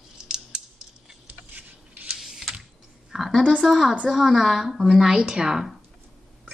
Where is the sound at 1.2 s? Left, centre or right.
Right.